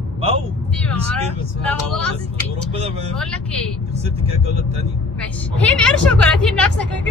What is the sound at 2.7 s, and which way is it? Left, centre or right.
Speech, centre.